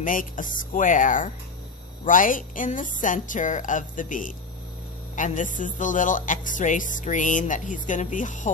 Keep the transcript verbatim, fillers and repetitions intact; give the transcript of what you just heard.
Make a square right in the center of the bead. And this is the little x-ray screen that he's gonna be holding.